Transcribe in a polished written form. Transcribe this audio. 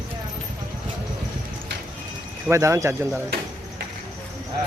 সবাই দাঁড়ান, চারজন দাঁড়ান।